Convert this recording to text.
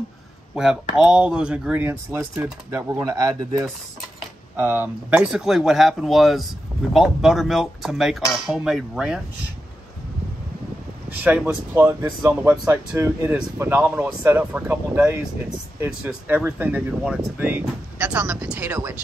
We have all those ingredients listed that we're going to add to this. Basically what happened was we bought buttermilk to make our homemade ranch. Shameless plug, this is on the website too. It is phenomenal. It's set up for a couple of days. It's just everything that you'd want it to be. That's on the potato wedge.